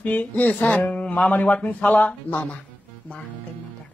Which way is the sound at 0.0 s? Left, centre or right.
Left.